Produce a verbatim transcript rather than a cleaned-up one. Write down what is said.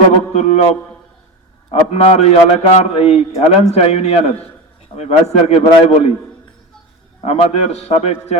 অভিভাবক তুল্য আপনার এই এলাকার এই হেলেঞ্চা ইউনিয়নের, আমি ভাইস স্যারকে প্রায় বলি, আমাদের সাবেক।